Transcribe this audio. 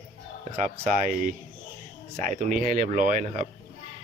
นะครับ ใส่ สายตรงนี้ให้เรียบร้อยนะครับ